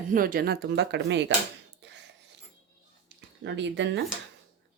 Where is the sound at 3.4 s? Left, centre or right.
Right.